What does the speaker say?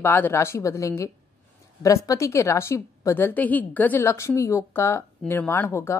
बाद राशि बदलेंगे। बृहस्पति के राशि बदलते ही गजलक्ष्मी योग का निर्माण होगा।